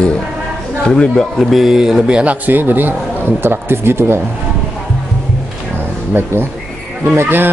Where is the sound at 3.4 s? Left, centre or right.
Right.